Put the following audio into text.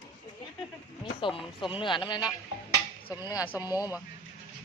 มีสมเนื้อนำเลยเนาะ สมเนื้อสมหมูบ่